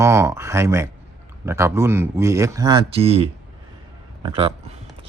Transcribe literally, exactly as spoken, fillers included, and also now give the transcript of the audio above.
ห้อ Himax นะครับรุ่น วี เอ็กซ์ ห้า จี นะครับ